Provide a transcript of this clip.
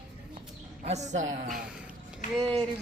असा.